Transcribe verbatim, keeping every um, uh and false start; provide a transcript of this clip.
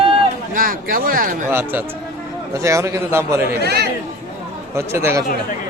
না, কেমন? ও আচ্ছা আচ্ছা আচ্ছা, এখনো কিন্তু দাম বলেনি, এটা হচ্ছে দেখাশোনা।